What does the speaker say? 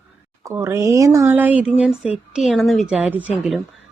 കുറേ നാളായി ഇത് ഞാൻ സെറ്റ് ചെയ്യണമെന്ന് വിചാരിച്ചെങ്കിലും.